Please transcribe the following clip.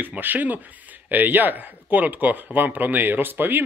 Машину. Я коротко вам про неї розповім.